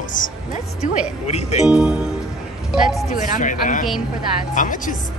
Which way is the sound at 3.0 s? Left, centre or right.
Left.